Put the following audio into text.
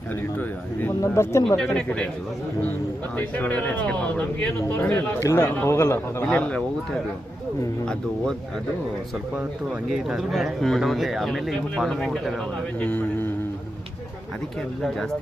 ನಾನು ಬರ್ತೀನಿ ಬರ್ತೀನಿ. ಇಲ್ಲ, ಹೋಗಲ್ಲ. ಇಲ್ಲ ಇಲ್ಲ, ಹೋಗುತ್ತೆ ಅದು. ಅದು ಸ್ವಲ್ಪ ಹೊತ್ತು ಹಂಗೆ ಇದಾದ್ರೆ ಹೊರ್ಟೋಗುತ್ತೆ. ಆಮೇಲೆ ಇವು ಫಾಲೋ ಮಾಡ್ಬಿಡ್ತವೆ ಅವು. ಅದಕ್ಕೆ ಅದನ್ನ ಜಾಸ್ತಿ.